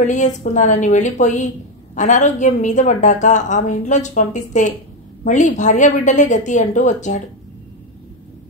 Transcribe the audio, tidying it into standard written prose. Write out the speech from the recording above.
పెళ్లి చేసుకున్నానని వెళ్ళిపోయి అనారోగ్యం మీద పడ్డాక ఆమె ఇంట్లోంచి పంపిస్తే మళ్ళీ భార్యాబిడ్డలే గతి అంటూ వచ్చాడు.